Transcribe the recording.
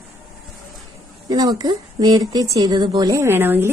ഇനി നമുക്ക് നേരത്തെ ചെയ്തതുപോലെ വേണമെങ്കിൽ